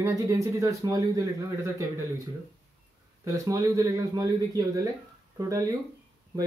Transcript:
Energy density তার small you দিয়ে লিখলাম, এটা তার ক্যাপিটাল you ছিল, তাহলে স্মল you দিয়ে লিখলাম, স্মল you দিয়ে কী হবে তাহলে? Total you by.